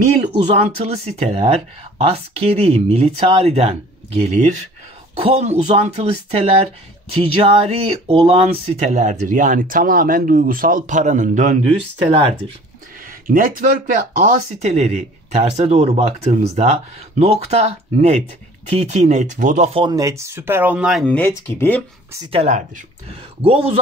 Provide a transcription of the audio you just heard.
Mil uzantılı siteler askeri, military'den gelir. Com uzantılı siteler ticari olan sitelerdir. Yani tamamen duygusal paranın döndüğü sitelerdir. Network ve ağ siteleri terse doğru baktığımızda .net, TTNet, Vodafone Net, Superonline Net gibi sitelerdir. Gov.